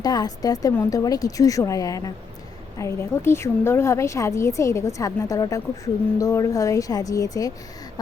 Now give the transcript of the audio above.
আস্তে আস্তে মন্ত্র পড়ে, কিছুই শোনা যায় না। আর এই দেখো কি সুন্দরভাবে সাজিয়েছে। এই দেখো ছাদনাতলাটা খুব সুন্দরভাবে সাজিয়েছে।